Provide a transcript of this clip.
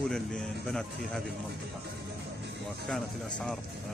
اللي انبنت في هذه المنطقة، وكانت الأسعار.